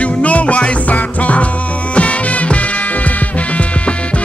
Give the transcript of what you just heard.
You no wise at all.